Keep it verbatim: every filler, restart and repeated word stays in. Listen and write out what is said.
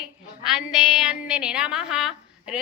అందే అందిని నమః.